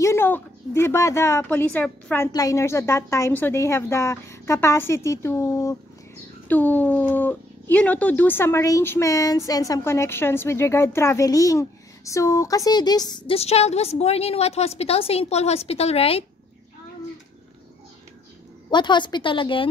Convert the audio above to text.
You know, diba the police are frontliners at that time, so they have the capacity to do some arrangements and some connections with regard traveling. So, kasi this child was born in what hospital? St. Paul Hospital, right? What hospital again?